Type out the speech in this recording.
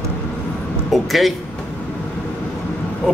Okay.